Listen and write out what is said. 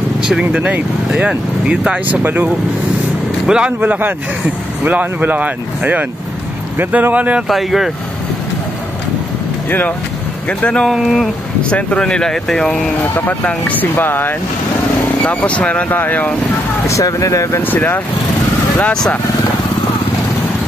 Chilling the night. Ayan, dito tayo sa Bulacan, Bulacan. Bulacan, Bulacan. Ayun. Ganda nung ano yung tiger. You know, ganda nung sentro nila. Ito yung tapat ng simbahan. Tapos meron tayong 7-Eleven sila. Plaza.